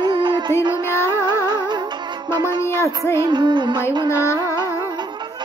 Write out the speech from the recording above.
Cât-i lumea, mama, viața-i numai una.